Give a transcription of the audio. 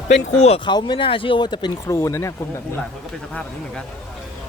เป็นครูอะเขาไม่น่าเชื่อว่าจะเป็นครูนะเนี่ยคนแบบนี้ หลายคนก็เป็นสภาพแบบนี้เหมือนกัน